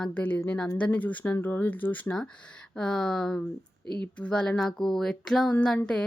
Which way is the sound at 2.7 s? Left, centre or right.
Centre.